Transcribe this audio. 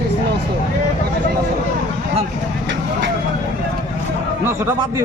900টা বাদ দিয়ে।